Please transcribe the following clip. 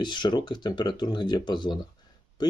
В широких температурних діапазонах.